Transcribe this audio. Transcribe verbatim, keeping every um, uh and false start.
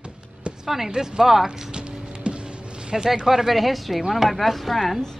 It's funny, this box has had quite a bit of history. One of my best friends.